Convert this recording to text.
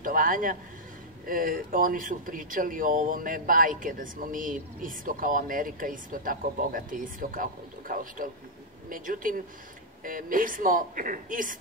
Poštovanja. Oni su pričali o ovome bajke, da smo mi isto kao Amerika, isto tako bogati, isto kao što. Međutim, mi smo isto.